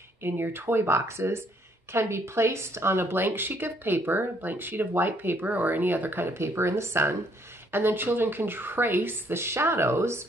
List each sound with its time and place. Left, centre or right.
0.2 s speech: right